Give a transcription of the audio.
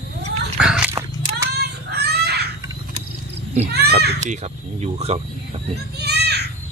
นี่ครับ FC ครับยังอยู่ครับครับนี่